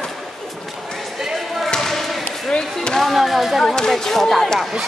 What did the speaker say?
No no no，这里会被球打到，不行。